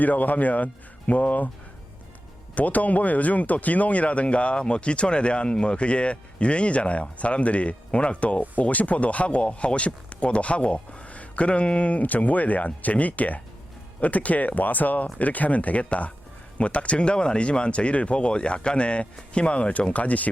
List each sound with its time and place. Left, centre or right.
0.0 s speech: left
2.6 s speech: left